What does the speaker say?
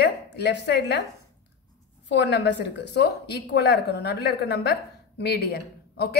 Left சைடில் 4 numbers இருக்குது. So ஈக்குவலாக இருக்கணும். நடுவில் இருக்க number median. Okay.